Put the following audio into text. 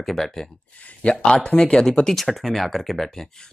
के बैठे हैं, या आठवें के अधिपति छठवें में आकर के बैठे हैं।